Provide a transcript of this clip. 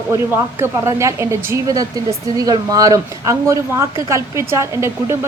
ഒരു വാക്ക് പറഞ്ഞാൽ എന്റെ ജീവിതത്തിന്റെ സ്ഥിതികൾ മാറും. അങ്ങൊരു വാക്ക് കൽപ്പിച്ചാൽ എന്റെ കുടുംബ.